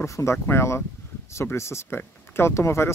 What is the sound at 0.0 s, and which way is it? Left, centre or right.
Speech, left.